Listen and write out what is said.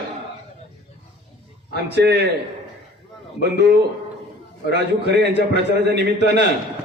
आमचे बंधू राजू खरे यांच्या प्रचाराच्या निमित्तानं.